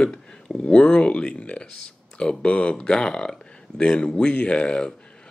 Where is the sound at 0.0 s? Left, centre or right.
Centre.